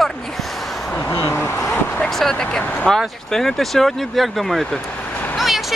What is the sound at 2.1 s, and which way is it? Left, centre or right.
Speech, centre.